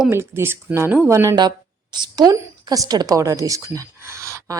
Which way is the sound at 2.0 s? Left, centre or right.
Right.